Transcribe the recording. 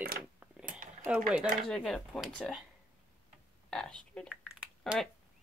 Oh wait, let me just get a pointer. Astrid. Alright.